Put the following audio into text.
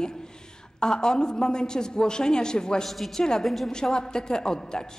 A on w momencie zgłoszenia się właściciela będzie musiał aptekę oddać.